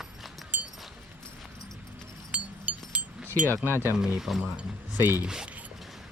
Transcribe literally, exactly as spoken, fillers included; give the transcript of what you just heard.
เชือกน่าจะมีประมาณสี่